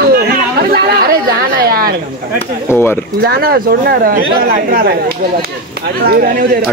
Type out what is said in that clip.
अरे जा ना यार. ओव्हर. तू जा ना, सोडणार.